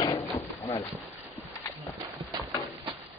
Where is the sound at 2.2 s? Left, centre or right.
Centre.